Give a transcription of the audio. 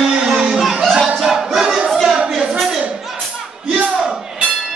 Cha-cha, ready, Scarface, ready. Yo!